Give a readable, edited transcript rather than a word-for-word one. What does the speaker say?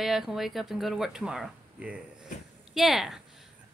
I can wake up and go to work tomorrow. Yeah. Yeah.